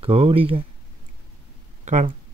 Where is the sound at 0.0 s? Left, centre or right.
Right.